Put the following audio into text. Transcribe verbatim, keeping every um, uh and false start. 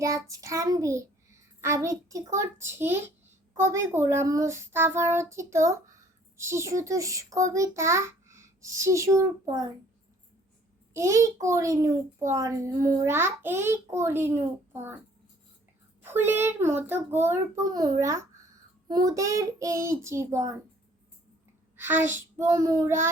মিরাজ খান বীর। আবৃত্তি করছি কবি গোলাম মোস্তাফা রচিত শিশুতোষ কবিতা শিশুর পণ। এই করিনু পণ মোরা, এই করিনু পণ, ফুলের মতো গর্ব মোরা, মোদের এই জীবন। হাসব মোরা।